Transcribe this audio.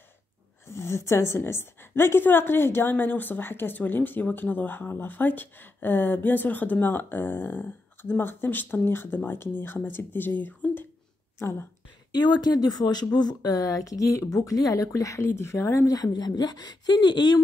D tanesnast. Dagi tura aql-i heggaɣ iman-iw ṣṣbeḥ akka twalimt, i wakken ad ruḥeɣ ɣer la fac. Bien sûr xedmeɣ timceṭ-nni, xedmeɣ akken xedmeɣ-tt-id déjà yid-went. Voilà. I wakken ad d-iffeɣ ucebbub kigi bouclé, ɛla kulli ḥal i d-ifiɣ ara mliḥ, mliḥ, mliḥ. Tini i.